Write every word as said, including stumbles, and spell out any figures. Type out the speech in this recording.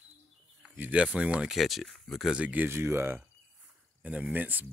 You definitely wanna catch it because it gives you, uh, an immense